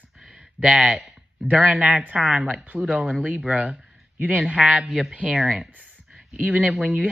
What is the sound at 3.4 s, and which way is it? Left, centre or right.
Speech, centre.